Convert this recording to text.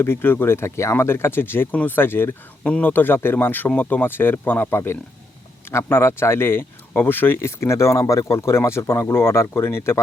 বিক্রয় করে থাকি। আমাদের কাছে যে কোনো সাইজের উন্নত জাতের মানসম্মত মাছের পোনা পাবেন। আপনারা চাইলে অবশ্যই স্ক্রিনে দেওয়া নাম্বারে কল করে মাছের পোনাগুলো অর্ডার করে নিতে পারেন।